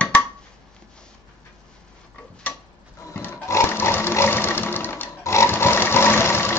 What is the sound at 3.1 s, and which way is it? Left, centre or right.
Sewing machine, left.